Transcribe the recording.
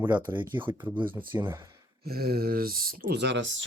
Акумулятори, які хоч приблизно ціни? Ну, зараз.